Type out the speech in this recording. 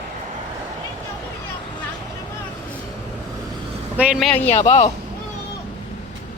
บ่เคยเห็นแมวเหี่ยวบ่?